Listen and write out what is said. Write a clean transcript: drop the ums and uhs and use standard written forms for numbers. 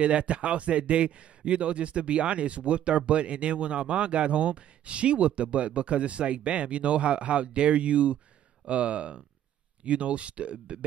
At the house that day, you know, just to be honest, whooped our butt. And then when our mom got home, she whooped the butt because it's like, bam, you know, how dare you, you know,